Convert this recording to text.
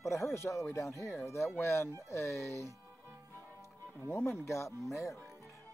But I heard it's that way down here, that when a woman got married,